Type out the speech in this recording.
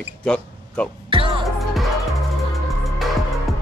Go, go.